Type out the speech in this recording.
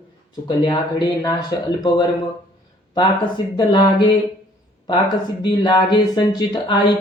चुकल्या घडे नाश अल्पवर्म. पाकसिद्धी लागे संचित आई.